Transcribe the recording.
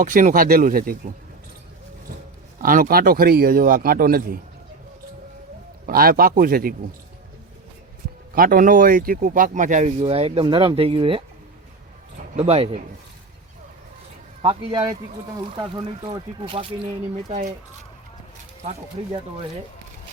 પક્ષીનું ખાધેલું છે ચીકુ. આનો કાંટો ખરી ગયો, જો આ કાંટો નથી, પણ આ પાકું છે ચીકુ. કાંટો ન હોય એ ચીકુ પાકમાંથી આવી ગયું. આ એકદમ નરમ થઈ ગયું છે, દબાય છે. પાકી જાય ચીકુ, તમે ઉતારશો નહીં તો ચીકુ પાકીને એની મેટાએ કાંટો ખરી જતો હોય છે.